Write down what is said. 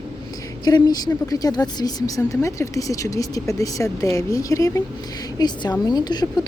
Керамічне покриття 28 см, 1259 гривень. І ось ця мені дуже подобається.